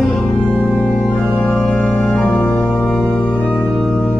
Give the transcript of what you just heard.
(no speech)